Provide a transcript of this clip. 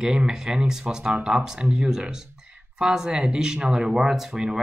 Game mechanics for startups and users. Further additional rewards for